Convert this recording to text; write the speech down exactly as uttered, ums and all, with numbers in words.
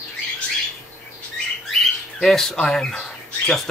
Yes, I am just